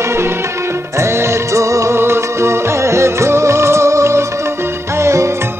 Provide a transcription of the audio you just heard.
ऐ दोस्तों, ऐ दोस्तों, ऐ।